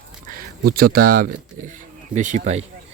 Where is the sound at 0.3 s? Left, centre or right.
Right.